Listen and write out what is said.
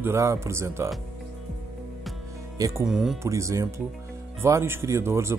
Poderá apresentar. É comum, por exemplo, vários criadores.